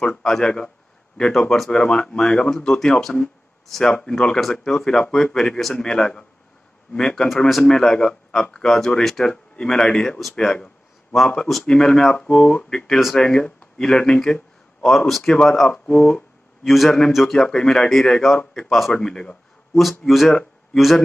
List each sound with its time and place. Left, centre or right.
0.0 s speech: centre
4.4 s a man's voice: centre
5.9 s a man's voice: centre
15.7 s speech: centre
16.6 s a man's voice: centre
17.5 s a man's voice: centre
18.9 s speech: centre
19.8 s a man's voice: centre